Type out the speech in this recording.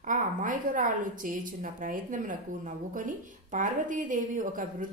ఆ అమాయకురాలు చేయుచున్న ప్రయత్నమునకు నవ్వుకొని పార్వతీదేవి ఒక వృద్ధ